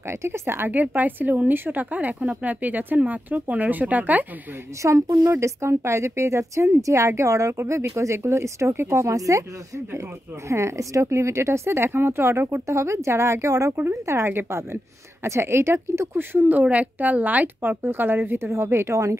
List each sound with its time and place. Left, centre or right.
0.1 s speech: right
4.8 s speech: right
5.4 s speech: right
9.1 s speech: right
10.5 s speech: right
13.7 s speech: right
18.5 s speech: right